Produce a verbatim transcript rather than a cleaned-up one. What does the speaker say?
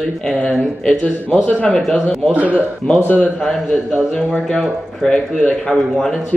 And it just, most of the time it doesn't, most of the, most of the times it doesn't work out correctly, like how we want it to.